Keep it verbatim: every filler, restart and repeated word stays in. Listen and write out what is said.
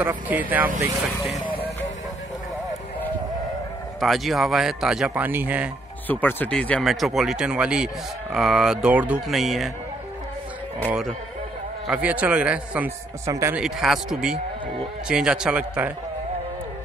तरफ खेत हैं, आप देख सकते हैं। ताज़ी हवा है, ताज़ा पानी है, सुपर सिटीज़ या मेट्रोपॉलिटन वाली दौड़ धूप नहीं है और काफ़ी अच्छा लग रहा है। Sometimes it has to be, वो चेंज अच्छा लगता है।